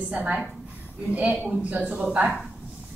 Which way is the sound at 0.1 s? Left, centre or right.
Right.